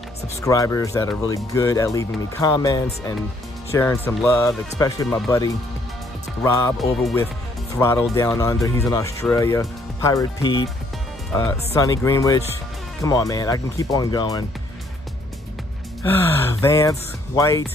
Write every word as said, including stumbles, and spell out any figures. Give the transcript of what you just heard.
Subscribers that are really good at leaving me comments and sharing some love, especially my buddy Rob over with Throttle Down Under. He's in Australia. Pirate Pete, uh, Sonny Greenwich. Come on, man. I can keep on going. Vance White.